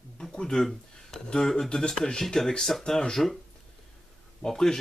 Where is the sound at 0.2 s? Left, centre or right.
Centre.